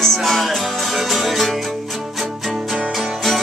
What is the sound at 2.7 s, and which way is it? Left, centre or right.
Music, centre.